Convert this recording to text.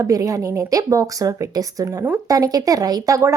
బిర్యానీని అయితే బాక్స్లో పెట్టేస్తున్నాను. తనకైతే రైతా కూడా.